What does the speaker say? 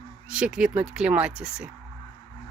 Ще квітнуть кліматіси.